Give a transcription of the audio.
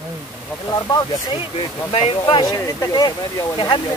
ال 94 ما ينفعش ان انت إيه تهمل.